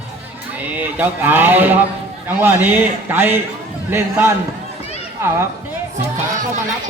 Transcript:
นี่เจ้าไก่ เอาละครับ จังหวะนี้ไกด์เล่นสั้น อ้าวครับ สีฟ้าเข้ามารับ